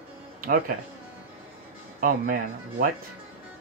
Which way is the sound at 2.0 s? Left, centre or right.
Right.